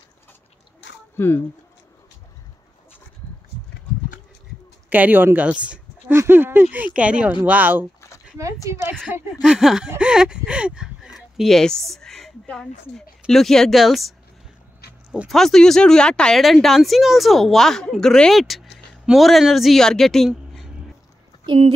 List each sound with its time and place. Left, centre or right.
1.1 s speech: left
4.8 s speech: right
6.1 s speech: right
9.4 s speech: centre
15.2 s speech: centre